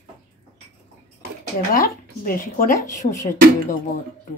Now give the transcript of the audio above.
এবার বেশি করে সর্ষের তেল দেবো একটু।